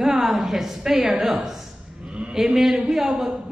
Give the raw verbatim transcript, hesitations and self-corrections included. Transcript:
God has spared us. Mm-hmm. Amen. And we are.